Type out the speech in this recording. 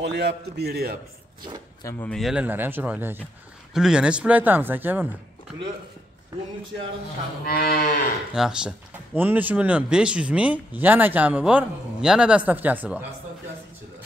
Olyapti, beryapti. Kam bo'lmay, yalanlari ham chiroyli ekan. Puliga necha pul aytamiz aka buni? Puli 13,5 kami. Yaxshi. 13 million 500 ming, yana kami bor, yana dastavkasi bor. Dastavkasi ichida.